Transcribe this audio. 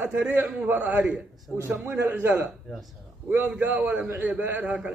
ريع من فرع ريع ويسمونها العزلة. يا سلام. ويوم جاء ولا معي بائر هاك.